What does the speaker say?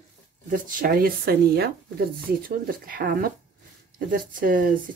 درت الشعرية الصينية ودرت الزيتون، درت الحامض، درت زيت.